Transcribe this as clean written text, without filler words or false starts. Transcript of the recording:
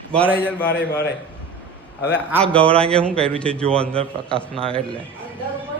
બહાર આવી ચાલ, બહાર આય, બહાર આય. હવે આ ગૌરાંગે શું કર્યું છે જો, અંદર પ્રકાશ ના આવે એટલે.